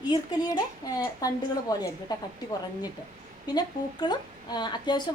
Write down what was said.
ഈർക്കലിയുടെ തണ്ടുകൾ പോലെയായിരിക്കും കേട്ടോ, കട്ടി കുറഞ്ഞിട്ട്. പിന്നെ പൂക്കളും അത്യാവശ്യം.